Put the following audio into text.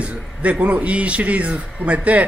ズで、この E シリーズ含めて。